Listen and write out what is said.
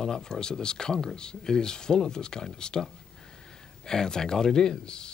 Up for us at this Congress. It is full of this kind of stuff. And thank God it is.